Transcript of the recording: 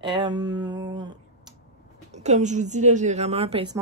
Comme je vous dis, là, j'ai vraiment un pincement.